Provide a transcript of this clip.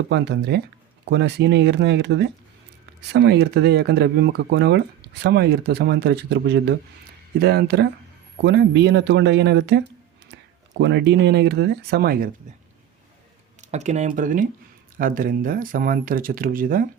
ಅಂತಂದರೆ ಕೋನ ಸಿನೂ ಏನಾಗಿರ್ತದೆ? ಸಮ ಆಗಿರ್ತದೆ. ಯಾಕಂದರೆ ಅಭಿಮುಖ ಕೋನಗಳು ಸಮ ಆಗಿರ್ತವೆ ಸಮಾಂತರ ಚತುರ್ಭುಜದ್ದು. ಇದಾದ ನಂತರ ಕೋನ ಬಿಯನ್ನು ತೊಗೊಂಡಾಗ ಏನಾಗುತ್ತೆ? ಕೋನ ಡಿನೂ ಏನಾಗಿರ್ತದೆ? ಸಮ ಆಗಿರ್ತದೆ. ಅದಕ್ಕೆ ನಾನು ಏನು ಬರ್ತೀನಿ? ಆದ್ದರಿಂದ ಸಮಾಂತರ ಚತುರ್ಭುಜದ.